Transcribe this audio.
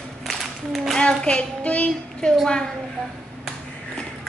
Okay, 3, 2, 1.